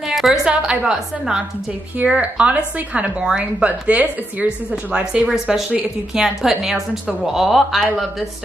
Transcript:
First off, I bought some mounting tape here. Honestly, kind of boring, but this is seriously such a lifesaver, especially if you can't put nails into the wall. I love this stuff.